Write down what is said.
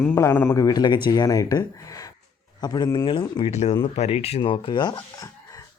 സിമ്പിളാണ് നമുക്ക് വീട്ടിലൊക്കെ ചെയ്യാനായിട്ട്. അപ്പോഴും നിങ്ങളും വീട്ടിലിതൊന്ന് പരീക്ഷിച്ച് നോക്കുക.